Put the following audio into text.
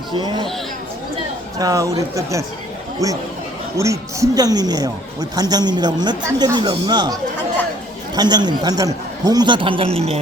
씨. 자, 우리 또 우리 팀장님이에요. 우리 반장님이라고 그러나 팀장님이라고 그러나? 단장님, 봉사 단장님이에요.